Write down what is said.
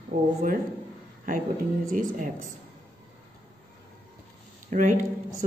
over hypotenuse is x, right? So